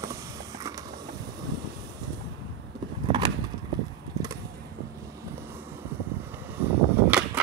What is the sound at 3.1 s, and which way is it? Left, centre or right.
Vehicle, centre.